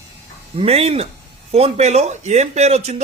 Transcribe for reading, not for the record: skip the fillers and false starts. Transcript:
Main ఫోన్పేలో ఏం పేరు వచ్చిందో.